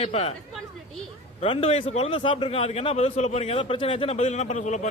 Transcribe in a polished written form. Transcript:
இப்ப ரெஸ்பான்சிபிலிட்டி. 2 வயசு குழந்தை சாப்பிட்டு இருக்கான், அதுக்கு என்ன பதில் சொல்ல போறீங்க? ஏதாவது பிரச்சனை ஆச்சுன்னா பதில் என்ன பண்ண சொல்ல போறீங்க?